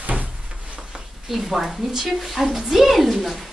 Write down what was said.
И батничек отдельно.